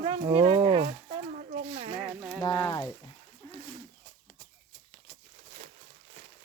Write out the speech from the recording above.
ร่อง โอ้ ที่เราจะเอาต้นมาลงนะ แม่นแม่น ได้